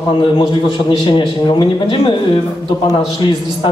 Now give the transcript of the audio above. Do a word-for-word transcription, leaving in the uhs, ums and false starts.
Pan możliwość odniesienia się. No my nie będziemy do Pana szli z listami.